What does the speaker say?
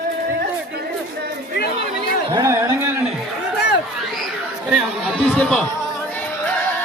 Madam ఎడంగానండి. అరే, అది తీసుకెళ్ళిపో.